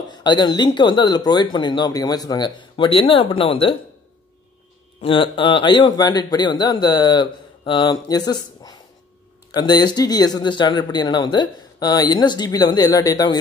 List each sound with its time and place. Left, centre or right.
0.1 s speech: centre
5.0 s speech: left